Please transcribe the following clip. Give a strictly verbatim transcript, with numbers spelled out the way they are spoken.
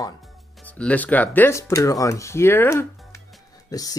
Let's grab this, put it on here. Let's see.